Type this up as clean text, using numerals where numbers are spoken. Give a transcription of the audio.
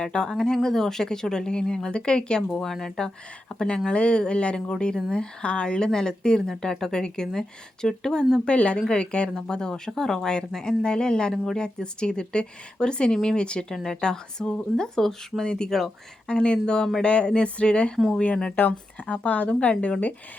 കേട്ടോ. അങ്ങനെ ഞങ്ങൾ ദോശയൊക്കെ ചുടൽ കഴിഞ്ഞ് ഞങ്ങളത് കഴിക്കാൻ പോവാണ് കേട്ടോ. അപ്പം ഞങ്ങൾ എല്ലാവരും കൂടി ഇരുന്ന് ഹാളിൽ നിലത്തിരുന്നിട്ടാട്ടോ കഴിക്കുന്നത്. ചുട്ട് വന്നപ്പോൾ എല്ലാവരും കഴിക്കായിരുന്നു. അപ്പോൾ ദോശ കുറവായിരുന്നു. എന്തായാലും എല്ലാവരും കൂടി അഡ്ജസ്റ്റ് ചെയ്തിട്ട് ഒരു സിനിമയും വെച്ചിട്ടുണ്ട് കേട്ടോ. എന്താ സൂക്ഷ്മനിധികളോ അങ്ങനെ എന്തോ നമ്മുടെ നസ്രിയുടെ മൂവിയാണ് കേട്ടോ. അപ്പോൾ അതും കണ്ടുകൊണ്ട്.